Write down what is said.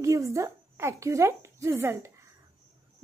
Gives the accurate result.